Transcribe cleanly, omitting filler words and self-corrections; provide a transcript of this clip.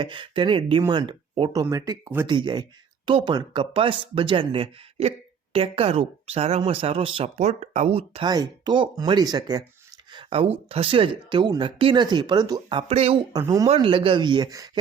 તેની demand automatic વધી જાય, તો પણ કપાસ બજારને એક ટેકારૂપ સારામાં સારો સપોર્ટ આવું થાય તો મળી શકે. આવું થશે જ તેવું નક્કી નથી, પરંતુ આપણે એવું અનુમાન લગાવીએ કે.